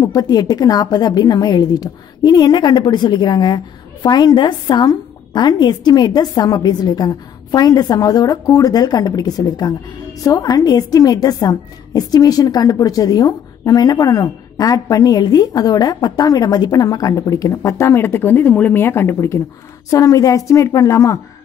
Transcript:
38க்கு 40 அப்படின்னு நம்ம எழுதிட்டோம். இனி என்ன கண்டுபிடி சொல்லிக்கிறாங்க? Find the sum and estimate the sum அப்படின்னு சொல்லியிருக்காங்க. Find the sum, அதோட கூடுதல் கண்டுபிடிக்க சொல்லியிருக்காங்க. So and estimate the sum, estimation கண்டுபிடிச்சதையும் நம்ம என்ன பண்ணணும்? ஆட் பண்ணி எழுதி அதோட 10ஆம் இட மதிப்பை நம்ம கண்டுபிடிக்கணும். 10ஆம் இடத்துக்கு வந்து இது முழுமையாக கண்டுபிடிக்கணும். ஸோ நம்ம இதை எஸ்டிமேட் பண்ணலாமா?